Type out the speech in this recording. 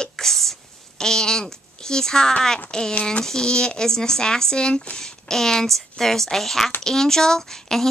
And he's hot, and he is an assassin, and there's a half angel, and